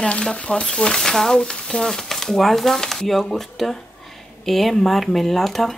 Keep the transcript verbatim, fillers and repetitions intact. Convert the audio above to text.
Merenda post workout, Wasa, yogurt e marmellata.